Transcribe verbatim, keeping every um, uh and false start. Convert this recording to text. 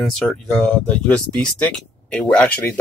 Insert the, the U S B stick. It will actually